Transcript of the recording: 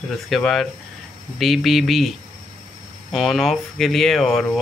फिर उसके बाद DPB on off के लिए और।